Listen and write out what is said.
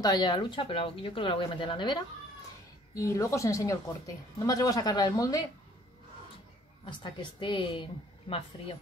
Ya lucha, pero yo creo que la voy a meter en la nevera. Y luego os enseño el corte. No me atrevo a sacarla del molde hasta que esté más frío.